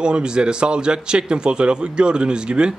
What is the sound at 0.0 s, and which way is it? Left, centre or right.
Speech, right.